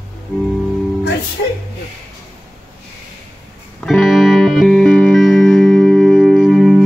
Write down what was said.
Anjing.